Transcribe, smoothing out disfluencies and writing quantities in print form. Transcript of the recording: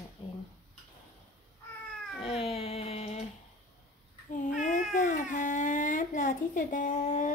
เอง เอ๊ะ เอ๊ะ หล่อครับหล่อที่สุดเล